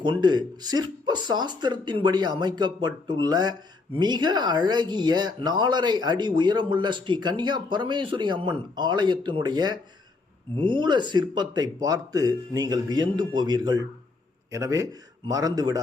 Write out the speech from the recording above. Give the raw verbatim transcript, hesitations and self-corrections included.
கொண்டு சிற்ப சாஸ்திரத்தின்படி அமைக்கப்பட்டுள்ள மிக அழகிய நாலரை அடி உயரமுள்ள ஸ்ரீ கன்னிகா பரமேஸ்வரி அம்மன் ஆலயத்தினுடைய மூல சிற்பத்தை பார்த்து நீங்கள் வியந்து போவீர்கள். எனவே மறந்துவிட.